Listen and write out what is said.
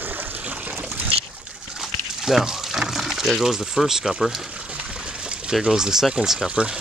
Now, there goes the first scupper. There goes the second scupper.